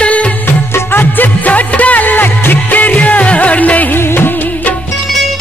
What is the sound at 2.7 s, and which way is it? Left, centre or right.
Music, left.